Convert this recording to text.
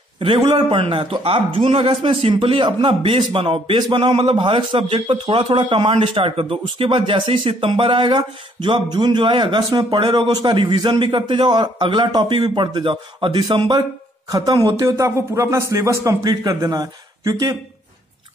Regular पढ़ना है। तो आप जून अगस्त में सिंपली अपना बेस बनाओ। बेस बनाओ मतलब हर एक सब्जेक्ट पर थोड़ा थोड़ा कमांड स्टार्ट कर दो। उसके बाद जैसे ही सितंबर आएगा, जो आप जून जुलाई अगस्त में पढ़े रहोगे उसका रिवीजन भी करते जाओ और अगला टॉपिक भी पढ़ते जाओ। और दिसंबर खत्म होते होते आपको पूरा अपना सिलेबस कंप्लीट कर देना है, क्योंकि।